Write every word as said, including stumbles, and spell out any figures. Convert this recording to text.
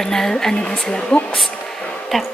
Journal, ano din sila, books.